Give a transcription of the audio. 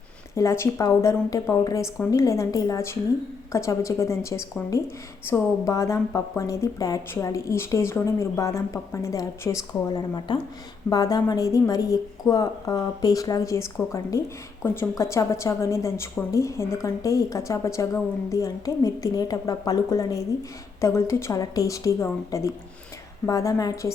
ఇలాచీ powder ఉంటే powder వేసుకోండి, లేదంటే ఇలాచీని కచ్చాపచ్చాగా దంచేసుకోండి. సో బాదాం పప్పు అనేది ఇప్పుడు యాడ్ చేయాలి. ఈ స్టేజ్లోనే మీరు బాదాం పప్పు అనేది యాడ్ చేసుకోవాలన్నమాట. బాదాం అనేది మరి ఎక్కువ పేస్ట్ లాగా చేసుకోకండి, కొంచెం కచ్చాపచ్చాగానే దంచుకోండి. ఎందుకంటే ఈ కచ్చాపచ్చాగా ఉంది అంటే మీరు తినేటప్పుడు ఆ పలుకులు అనేది తగులుతూ చాలా టేస్టీగా ఉంటుంది. బాదాం యాడ్ చేసి.